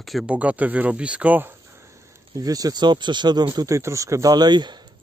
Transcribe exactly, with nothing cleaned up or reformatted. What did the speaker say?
Takie bogate wyrobisko. I wiecie co? Przeszedłem tutaj troszkę dalej.